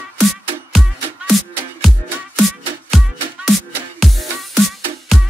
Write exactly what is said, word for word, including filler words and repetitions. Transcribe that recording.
(no speech)